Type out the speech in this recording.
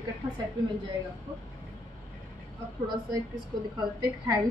इकट्ठा सेट भी मिल जाएगा आपको। अब थोड़ा सा एक इसको दिखा देते हैं, एक हैवी।